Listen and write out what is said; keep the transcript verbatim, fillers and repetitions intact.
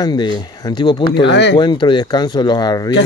Grande, antiguo punto Mira, de encuentro y descanso de los arrieros.